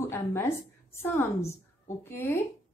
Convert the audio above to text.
MS Psalms. Okay.